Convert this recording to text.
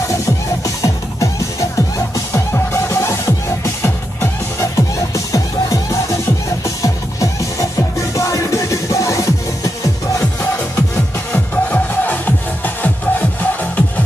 (no speech)